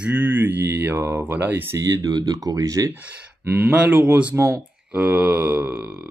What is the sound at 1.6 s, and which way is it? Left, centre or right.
Speech, right.